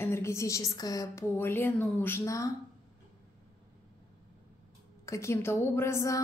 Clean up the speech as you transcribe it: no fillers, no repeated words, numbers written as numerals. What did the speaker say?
Энергетическое поле нужно каким-то образом.